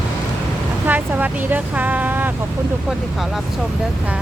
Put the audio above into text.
ทักทายสวัสดีเด้อค่ะ ขอบคุณทุกคนที่เขารับชมเด้อค่ะ